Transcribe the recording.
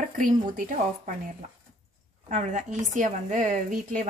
Cream ஊற்றிட்டு of பண்ணிடலாம். அவ்வளோதான். ஈஸியாக வந்து வீட்டிலே.